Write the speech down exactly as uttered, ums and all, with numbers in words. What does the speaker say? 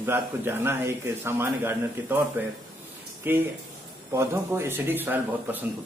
बात को जाना है एक सामान्य गार्डनर के तौर पर कि पौधों को एसिडिक सॉइल बहुत पसंद होती है।